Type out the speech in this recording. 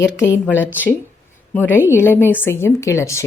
இயற்கையின் வளர்ச்சி முறை இளமை செய்யும் கிளர்ச்சி.